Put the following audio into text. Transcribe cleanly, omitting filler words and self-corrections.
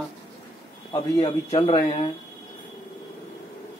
अभी चल रहे हैं।